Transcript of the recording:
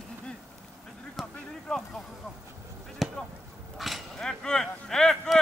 Sehr gut, sehr gut.